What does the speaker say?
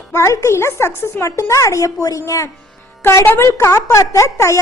வாழ்க்கையில சக்சஸ் மட்டும்தான் அடைய போறீங்க. கடவுள் காப்பாத்த தயார்.